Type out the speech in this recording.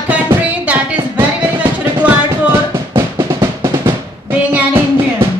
Country that is very, very much required for being an Indian.